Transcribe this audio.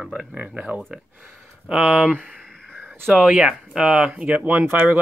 But the hell with it. So yeah, you get one fiberglass.